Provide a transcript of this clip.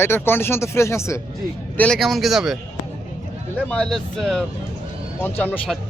এটার কন্ডিশন তো ফ্রেশ আছে। জি। তেলে কেমন কি যাবে? দিলে মাইলেজ 55-60।